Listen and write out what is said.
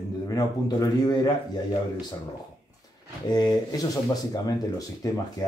En determinado punto lo libera y ahí abre el cerrojo. Esos son básicamente los sistemas que